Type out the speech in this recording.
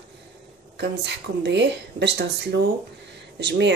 كنصحكم به باش تغسلوا جميع.